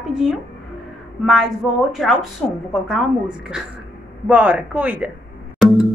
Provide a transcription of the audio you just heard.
Rapidinho, mas vou tirar o som, vou colocar uma música. Bora, cuida!